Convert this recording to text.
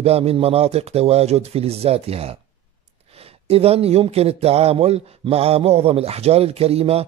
من مناطق تواجد فلزاتها. إذن يمكن التعامل مع معظم الأحجار الكريمة.